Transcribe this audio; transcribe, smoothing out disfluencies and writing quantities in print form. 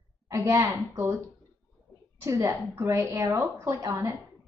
Again, go to the gray arrow, click on it.